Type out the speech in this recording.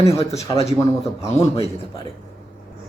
হয়তো সারা জীবনের মতো ভাঙন হয়ে যেতে পারে।